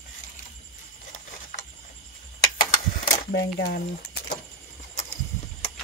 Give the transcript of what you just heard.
แบ่งกัน